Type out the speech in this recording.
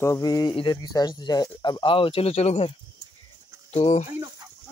तो अभी इधर की साइड से जाए, अब आओ चलो चलो घर। तो।